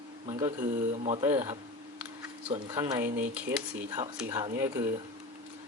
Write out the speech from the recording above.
มันก็คือมอเตอร์ครับ ส่วนข้างในในเคสสีเทาสีขาวนี่ก็คือ